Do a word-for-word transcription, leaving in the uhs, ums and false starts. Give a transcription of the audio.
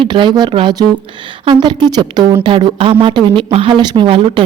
Driver రాజు అందరికీ చెప్తూ ఉంటాడు. ఆ మాట విని మహాలక్ష్మి వాళ్ళు.